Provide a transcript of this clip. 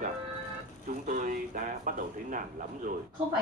Gặp, chúng tôi đã bắt đầu thấy nản lắm rồi. Không phải.